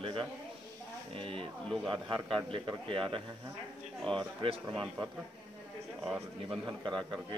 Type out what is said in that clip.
मिलेगा। लोग आधार कार्ड लेकर के आ रहे हैं और प्रेस प्रमाण पत्र और निबंधन करा करके।